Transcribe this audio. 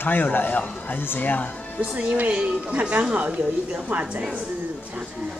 他有来哦，还是怎样？不是，因为他刚好有一个画展是他。